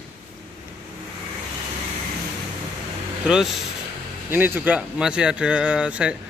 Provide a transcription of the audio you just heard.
Terus ini juga masih ada.